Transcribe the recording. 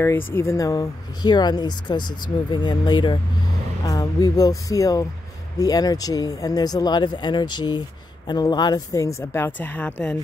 Aries, even though here on the East Coast it's moving in later. We will feel the energy, and there's a lot of energy and a lot of things about to happen.